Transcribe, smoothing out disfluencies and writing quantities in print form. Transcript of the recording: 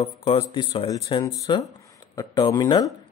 Of course, the soil sensor, a terminal.